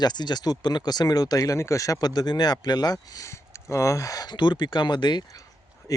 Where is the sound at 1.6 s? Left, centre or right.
Left.